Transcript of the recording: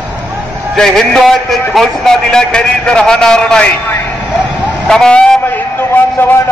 जे हिंदू आहेत ते घोषणा दिल्याखेरीज राहणार नाही. तमाम हिंदू बांधवांना.